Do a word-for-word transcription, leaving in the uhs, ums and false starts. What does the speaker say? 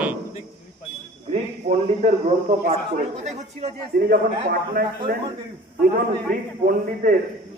Greek পণ্ডিতের গ্রন্থ পাঠ করেছেন। তিনি যখন পাটনায় ছিলেন, দুজন গ্রিক পণ্ডিতের।